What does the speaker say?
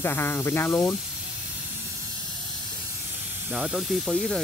Xài hàng Việt Nam luôn, đỡ tốn chi phí rồi.